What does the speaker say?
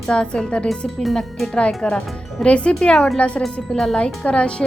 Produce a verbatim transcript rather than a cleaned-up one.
असेल तर रेसिपी नक्की ट्राय करा. रेसिपी आवडल्यास रेसिपीला लाईक करा, शेअर.